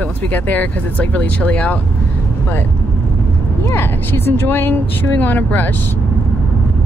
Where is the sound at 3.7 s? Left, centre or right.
Left.